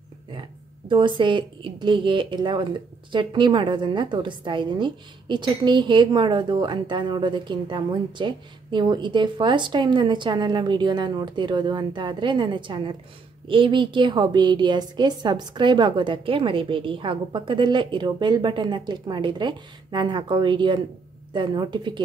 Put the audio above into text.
ದೋಸೆ, ಇಡ್ಲಿಗೆ ಎಲ್ಲ ಒಂದು ಚಟ್ನಿ ಮಾಡೋದನ್ನು ತೋರಿಸ್ತಾ ಇದ್ದೀನಿ. ಈ ಚಟ್ನಿ ಹೇಗೆ ಮಾಡೋದು ಅಂತ ನೋಡೋದಕ್ಕಿಂತ ಮುಂಚೆ ನೀವು ಇದೇ ಫಸ್ಟ್ ಟೈಮ್ ನನ್ನ ಚಾನಲ್ನ ವೀಡಿಯೋನ ನೋಡ್ತಿರೋದು ಅಂತ ಆದರೆ ನನ್ನ channel AVK hobby ಐಡಿಯಾಸ್ಗೆ subscribe ಆಗೋದಕ್ಕೆ ಮರಿಬೇಡಿ. ಹಾಗೂ ಪಕ್ಕದಲ್ಲೇ ಇರೋ ಬೆಲ್ ಬಟನ್ನ ಕ್ಲಿಕ್ ಮಾಡಿದರೆ ನಾನು ಹಾಕೋ ವಿಡಿಯೋದ ನೋಟಿಫಿಕೇಶನ್.